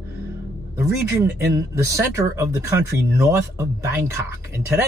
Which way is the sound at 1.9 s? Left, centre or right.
Centre.